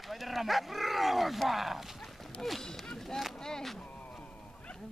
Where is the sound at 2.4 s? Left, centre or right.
Centre.